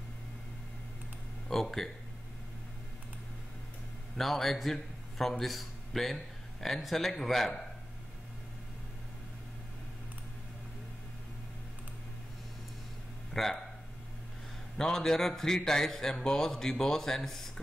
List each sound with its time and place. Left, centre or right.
1.5 s speech: centre
4.2 s a man's voice: centre
13.3 s a sound: centre
14.8 s a man's voice: centre